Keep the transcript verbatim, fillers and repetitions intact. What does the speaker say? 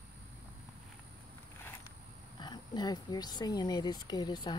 I don't know if you're seeing it as good as I